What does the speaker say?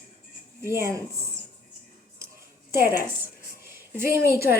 Więc teraz wyjmij.